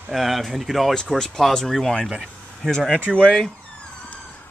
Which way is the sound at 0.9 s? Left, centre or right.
Centre.